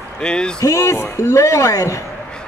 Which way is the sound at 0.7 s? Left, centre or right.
Left.